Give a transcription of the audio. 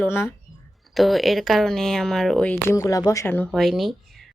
না, তো এর কারণে আমার ওই ডিমগুলা বসানো হয়নি।